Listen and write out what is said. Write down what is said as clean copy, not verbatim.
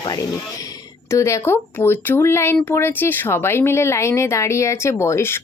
পারেনি। তো দেখো প্রচুর লাইন পড়েছে, সবাই মিলে লাইনে দাঁড়িয়ে আছে, বয়স্ক।